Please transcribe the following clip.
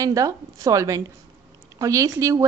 The solvent. और ये इसलिए हुआ।